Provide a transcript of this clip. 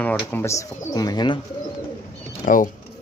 اوريكم بس فككم من هنا اهو.